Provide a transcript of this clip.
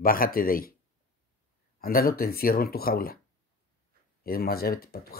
Bájate de ahí. Ándale, te encierro en tu jaula. Es más, ya vete para tu jaula.